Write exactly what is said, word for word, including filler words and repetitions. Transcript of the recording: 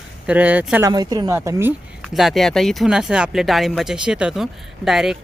तर चला मैत्रिणी, आता मी जाते आता इथून असं आपल्या डाळिंबाच्या शेतातून डायरेक्ट.